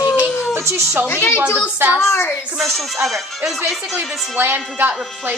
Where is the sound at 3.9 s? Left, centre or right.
Right.